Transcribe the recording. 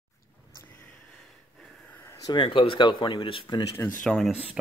So here in Clovis, California, we just finished installing a